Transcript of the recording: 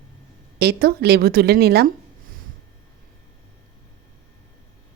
এই তো লেবু তুলে নিলাম।